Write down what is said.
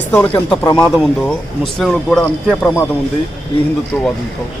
క్రైస్తవులకు ఎంత ప్రమాదం ఉందో ముస్లింలకు కూడా అంతే ప్రమాదం ఉంది ఈ హిందుత్వవాదులతో.